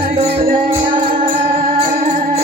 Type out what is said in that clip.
डोलया.